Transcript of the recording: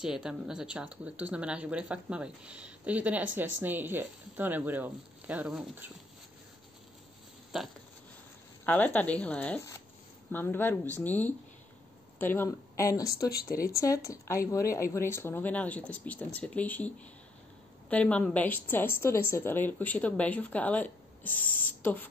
Je tam na začátku, tak to znamená, že bude fakt tmavý. Takže ten je asi jasný, že to nebude on. Já ho rovnou utřu. Tak. Ale tadyhle mám dva různý. Tady mám N140 Ivory, Ivory je slonovina, takže to je spíš ten světlejší. Tady mám beige C110, ale jelikož je to béžovka, ale stovka.